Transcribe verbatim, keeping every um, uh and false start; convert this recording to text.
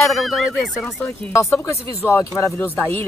Daqui a pouco tá anoitecendo, nós estamos aqui. Nós estamos com esse visual aqui maravilhoso da ilha.